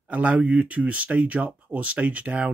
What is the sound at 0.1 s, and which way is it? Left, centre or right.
Speech, right.